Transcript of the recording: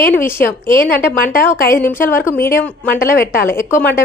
Main విషయం ఏంటంటే మంట ఒక 5 నిమిషాల వరకు మీడియం మంటలో పెట్టాలి. ఎక్కువ మంట.